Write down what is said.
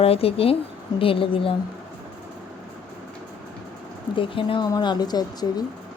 কড়াই থেকে ঢেলে দিলাম। দেখে নাও আমার আলু চচ্চড়ি।